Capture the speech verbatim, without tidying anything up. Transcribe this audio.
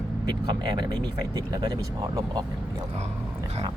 ปิดคอมแอร์มันจะไม่มีไฟติดแล้วก็จะมีเฉพาะลมออกอย่างเดียว อ๋อ นะครับ